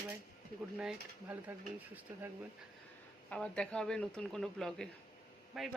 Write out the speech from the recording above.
Bye, good night, ভালো থাকবেন, সুস্থ থাকবেন। আবার দেখা হবে নতুন কোনো ব্লগে। Bye bye.